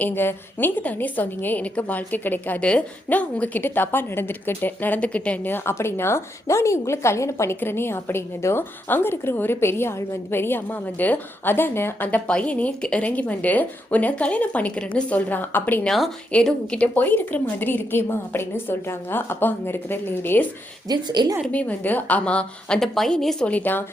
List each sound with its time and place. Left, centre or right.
0.0 s a woman's voice: left
7.5 s a woman's voice: left
20.8 s a woman's voice: right
21.5 s a woman's voice: centre
23.5 s a woman's voice: left